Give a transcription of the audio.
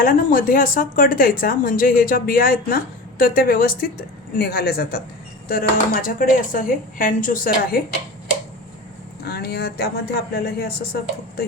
याला ना मध्ये असा कट द्यायचा, म्हणजे हे ज्या बिया आहेत ना तर त्या व्यवस्थित निघाल्या जातात. तर माझ्याकडे असं हे हँड ज्युसर आहे आणि त्यामध्ये आपल्याला हे असं फक्त.